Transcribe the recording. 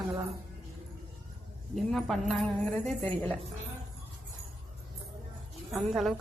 என்ன பண்ணாங்கங்கிறதே தெரியலை. அந்த அளவுக்கு.